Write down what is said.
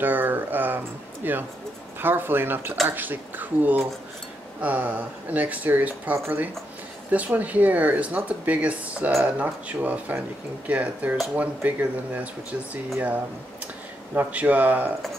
Are you know, powerful enough to actually cool an X series properly. This one here is not the biggest Noctua fan you can get. There's one bigger than this, which is the Noctua.